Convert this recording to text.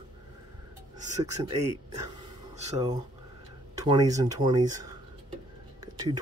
6 and 8. So 20s and 20s. Got two.